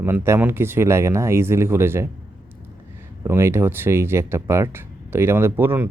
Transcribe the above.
মানে তেমন কিছুই লাগে না, ইজিলি খুলে যায়। এবং এইটা হচ্ছে এই যে একটা পার্ট। তো এটা আমাদের পুরনো।